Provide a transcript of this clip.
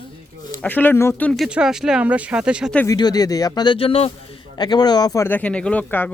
আসলে নতুন কিছু আসলে আমরা সাথে সাথে ভিডিও দিয়ে দিই আপনাদের জন্য, একেবারে অফার। দেখেন এগুলো।